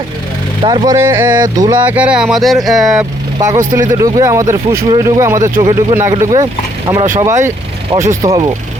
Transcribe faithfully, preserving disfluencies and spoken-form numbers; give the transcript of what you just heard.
তারপরে ধুলা আকারে আমাদের পাকস্থলীতে ঢুকবে, আমাদের ফুসফুসে ঢুকবে, আমাদের চোখে ঢুকবে, নাকে ঢুকবে, আমরা সবাই অসুস্থ হব।